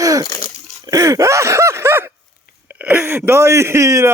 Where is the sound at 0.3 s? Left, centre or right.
Left.